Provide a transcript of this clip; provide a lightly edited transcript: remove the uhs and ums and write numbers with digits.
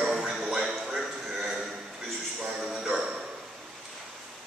I will read the light print and please respond in the dark.